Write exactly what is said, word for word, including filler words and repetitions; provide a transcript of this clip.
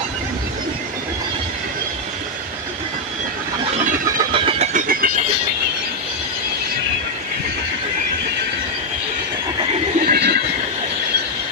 (no speech)